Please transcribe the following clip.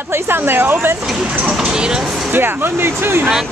Place down there open? Yeah. Monday too, you know.